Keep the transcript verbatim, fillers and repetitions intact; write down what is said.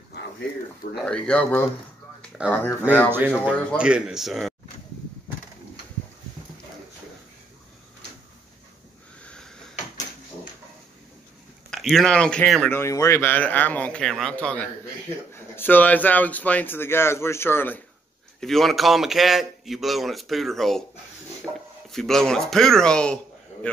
I'm here for now. There you go, brother. I'm here for now. I'll be somewhere else later. Getting it, son. You're not on camera. Don't even worry about it. I'm on camera. I'm talking. So as I was explaining to the guys, where's Charlie? If you want to calm a cat, you blow on its pooter hole. If you blow on its pooter hole,